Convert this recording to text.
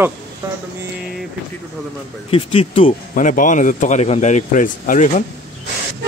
তুমি 52,000 মান পাই। 52 মানে 52,000 টকাৰ এখন ডাইৰেক্ট প্ৰাইচ। আৰু এখন?